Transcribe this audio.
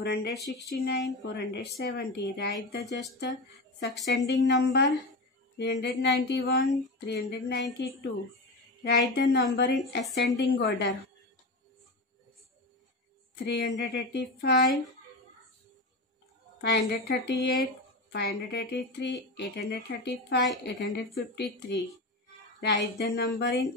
469, 470. Write the just the succeeding number. 391, 392. Write the number in ascending order. 385, 538, 583, 835, 853. Write the number in